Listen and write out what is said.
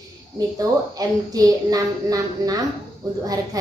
Mito MD666 untuk harga.